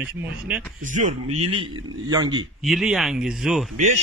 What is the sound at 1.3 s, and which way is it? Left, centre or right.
Speech, right.